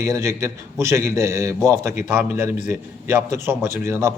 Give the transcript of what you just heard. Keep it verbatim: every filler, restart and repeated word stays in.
Yenecektir. Bu şekilde e, bu haftaki tahminlerimizi yaptık. Son maçımız yine Napoli.